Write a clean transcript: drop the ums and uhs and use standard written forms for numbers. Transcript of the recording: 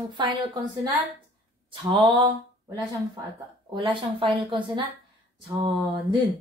Final consonant. 저. Wala siyang final consonant. 저는.